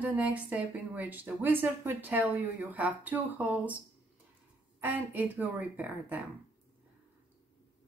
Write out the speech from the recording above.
The next step in which the wizard will tell you you have two holes and it will repair them.